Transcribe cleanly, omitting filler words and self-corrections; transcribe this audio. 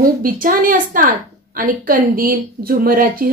बिछाने असतात आणि कंदील, झुमराची.